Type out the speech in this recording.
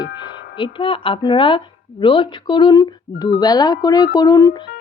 এটা আপনারা রোজ করুন, দুবেলা করে করুন।